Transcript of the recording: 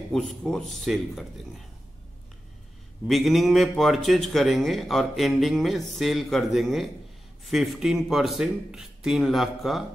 उसको सेल कर देंगे। बिगिनिंग में परचेज करेंगे और एंडिंग में सेल कर देंगे 15% 3 लाख का।